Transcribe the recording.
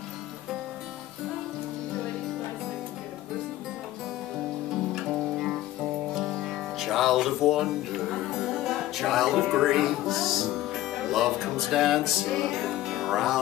Child of wonder, child of grace, love comes dancing around.